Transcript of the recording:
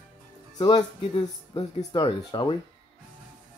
So let's get started, shall we?